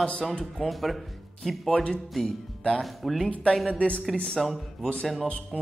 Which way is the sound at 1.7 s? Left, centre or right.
Left.